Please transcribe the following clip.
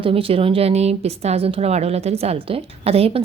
तुम्ही चिरोंजी आणि पिस्ता अजून थोडा वाढवला तरी चालतोय. आता हे पण.